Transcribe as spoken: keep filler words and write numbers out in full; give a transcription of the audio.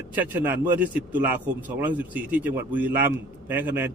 ชัชนันเมื่อที่ สิบ ตุลาคม สองพันห้าร้อยสิบสี่ ที่จังหวัดบุรีรัมย์แพ้คะแนน